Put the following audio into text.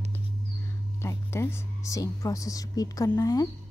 Like this. Same process repeat करना है।